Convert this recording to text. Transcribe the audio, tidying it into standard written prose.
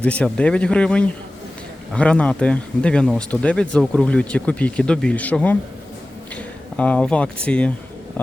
69 гривень. Гранати 99, заокруглюють копійки до більшого. В акції.